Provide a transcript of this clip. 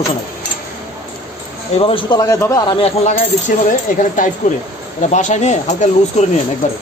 সমস্যা নাই। এইভাবে সুতা লাগাইতে হবে। আর আমি এখন লাগাই দিচ্ছি এভাবে এখানে টাইট করে, এটা বাসায় নিয়ে হালকা লুজ করে নিয়ে একবারে।